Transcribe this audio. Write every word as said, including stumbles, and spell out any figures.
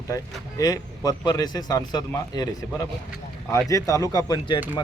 ચૂંટાય એ પદ પર રહેશે, સાંસદમાં એ રહેશે, બરાબર. આજે તાલુકા પંચાયતમાં.